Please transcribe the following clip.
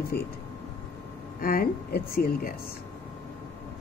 And HCl gas.